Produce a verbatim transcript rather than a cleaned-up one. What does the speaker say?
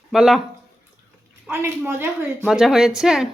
বলো। অনেক মজা হয়েছে। মজা হয়েছে।